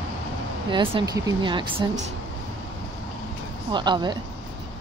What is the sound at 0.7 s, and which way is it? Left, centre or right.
Speech, centre.